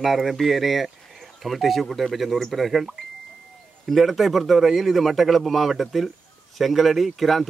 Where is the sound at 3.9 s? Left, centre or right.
Centre.